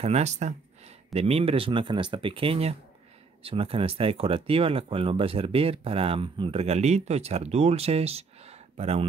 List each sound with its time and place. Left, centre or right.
0.0 s speech: right